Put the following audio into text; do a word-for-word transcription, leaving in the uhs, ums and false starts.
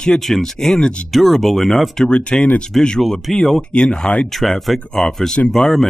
kitchens, and it's durable enough to retain its visual appeal in high-traffic office environments.